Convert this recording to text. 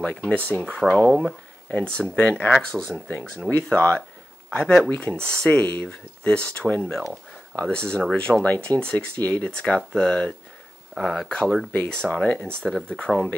Like missing chrome and some bent axles and things. And we thought, I bet we can save this Twinmill. This is an original 1968. It's got the colored base on it instead of the chrome base.